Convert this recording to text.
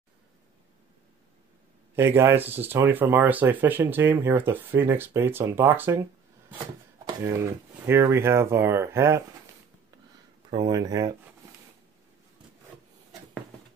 Hey guys, this is Tony from RSA Fishing Team here with the Phenix Baits unboxing. And here we have our hat, Proline hat.